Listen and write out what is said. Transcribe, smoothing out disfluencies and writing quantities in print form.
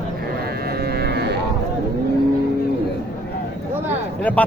এটা।